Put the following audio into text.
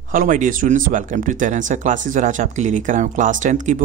Hello my dear students, welcome to Taran sir classes. और आज आपके लिए लेकर आया हूँ क्लास 10th की बुक।